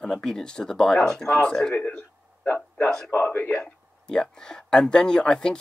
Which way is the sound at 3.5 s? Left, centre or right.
Centre.